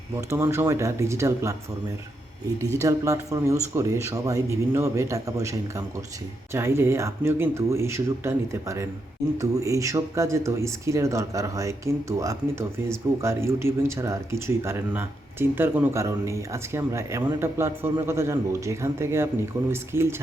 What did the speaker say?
বর্তমান সময়টা ডিজিটাল প্ল্যাটফর্মের। এই digital platform use করে সবাই বিভিন্নভাবে টাকা পয়সা ইনকাম করছে। চাইলে আপনিও কিন্তু এই সুযোগটা নিতে পারেন। কিন্তু এইসব কাজে তো স্কিলের দরকার হয়, কিন্তু আপনি তো ফেসবুক আর ইউটিউবিং ছাড়া আর কিছুই পারেন না। চিন্তার কোনো কারণ নেই। আজকে আমরা এমন একটা প্ল্যাটফর্মের কথা জানবো যেখান থেকে আপনি কোনো স্কিল